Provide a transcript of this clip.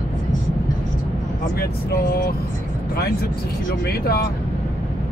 Haben jetzt noch 73 Kilometer.